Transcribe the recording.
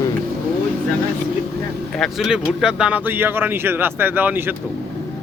ওই জায়গায় slip. Actually ভুট্টার দানা তো ইয়া করা নিষেধ, রাস্তায় দেওয়া নিষেধ তো।